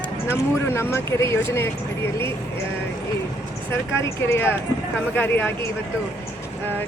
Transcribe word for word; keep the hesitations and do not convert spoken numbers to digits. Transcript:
ನಮ್ಮೂರು ನಮ್ಮ ಕೆರೆ ಯೋಜನೆಯ ಅಡಿಯಲ್ಲಿ ಆ, ಈ ಸರ್ಕಾರಿ ಕೆರೆಯ ಕಾಮಗಾರಿಯಾಗಿ ಇವತ್ತು ಆ,